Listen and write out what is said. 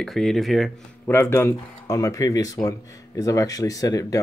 Creative here. What I've done on my previous one is I've actually set it down.